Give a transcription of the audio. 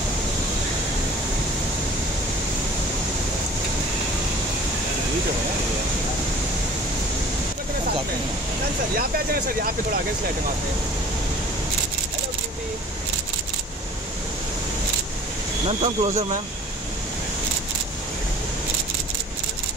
Sir यहाँ पे आ जाना सर, यहाँ पे थोड़ा आगे स्लाइड वहाँ पे। Hello cutie. Ma'am come closer ma'am.